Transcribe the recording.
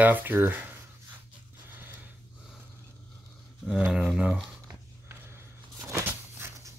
After, I don't know.